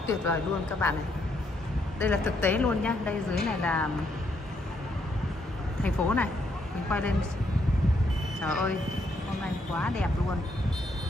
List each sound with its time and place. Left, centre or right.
0.3 s speech: centre
2.0 s a woman's voice: centre
5.8 s a woman's voice: centre
8.4 s a woman's voice: centre
9.8 s a woman's voice: centre